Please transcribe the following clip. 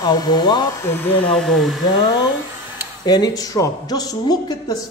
I'll go up and then I'll go down, and it shrunk. Just look at the